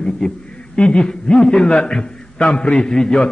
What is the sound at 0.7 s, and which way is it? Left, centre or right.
Speech, left.